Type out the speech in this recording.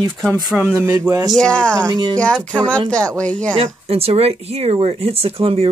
You've come from the Midwest and you're coming in to I've come up Portland. that way, yeah. Yep. And so right here where it hits the Columbia